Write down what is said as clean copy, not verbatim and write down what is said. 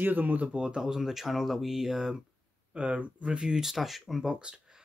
The other motherboard that was on the channel that we reviewed slash unboxed.